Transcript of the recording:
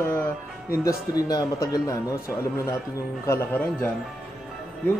Industry na matagal na, no? So alam na natin yung kalakaran dyan. Yung